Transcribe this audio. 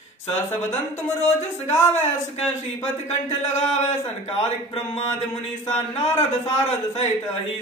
सहस बदन तुम रोजस गावे, सुख श्रीपति कंठ लगावे। सनकादिक ब्रह्मादि मुनीसा, नारद सारद सहित।